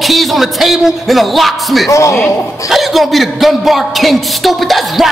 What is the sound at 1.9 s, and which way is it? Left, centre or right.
Speech, left.